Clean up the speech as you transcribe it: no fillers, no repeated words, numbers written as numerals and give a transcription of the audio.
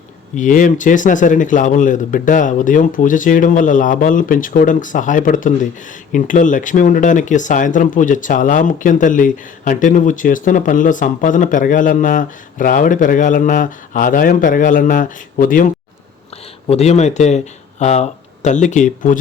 ఏం చేసినా సరే నీకు లాభం లేదు బిడ్డ. ఉదయం పూజ చేయడం వల్ల లాభాలను పెంచుకోవడానికి సహాయపడుతుంది. ఇంట్లో లక్ష్మి ఉండడానికి సాయంత్రం పూజ చాలా ముఖ్యం తల్లి. అంటే నువ్వు చేస్తున్న పనిలో సంపాదన పెరగాలన్నా, రాబడి పెరగాలన్నా, ఆదాయం పెరగాలన్నా ఉదయం అయితే ఆ తల్లికి పూజ.